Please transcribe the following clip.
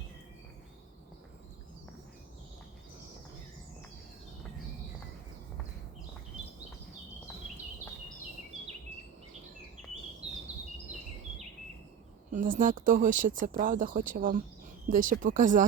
На знак того, що це правда, хочу вам дещо показати.